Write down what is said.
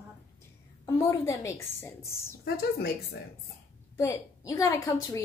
A motive that makes sense. That does make sense. But you gotta come to